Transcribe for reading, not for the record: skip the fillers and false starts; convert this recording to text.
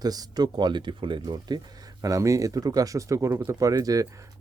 যথেষ্ট কোয়ালিটিফুল এই লোনটি। কারণ আমি এতটুকু আশ্বস্ত করতে পারি যে